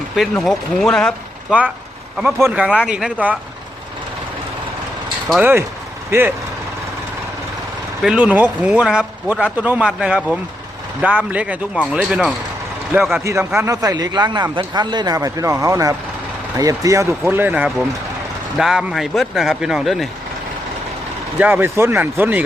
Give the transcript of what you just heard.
เป็นหกหูนะครับ ต่อ เอามาพ่นข้างล่างอีกนะต่อ ต่อเอ้ย พี่ เป็นรุ่นหกหูนะครับ ปลดอัตโนมัตินะครับผม ดามเหล็กให้ทุกหม่องเลยพี่น้อง แล้วก็ที่สำคัญเขาใส่เหล็กรางน้ำทั้งคันเลยนะครับ ให้พี่น้องเขานะครับ ให้เอฟซีเขาทุกคนเลยนะครับผม ดามให้เบิดนะครับพี่น้องเด้อนี่ อย่าเอาไปซนนั่นซนนี่